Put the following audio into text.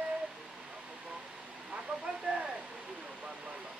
Àkọ́kọ́. Àkọ́kọ́ bẹ́ẹ̀. Téèyàn bá lálàá.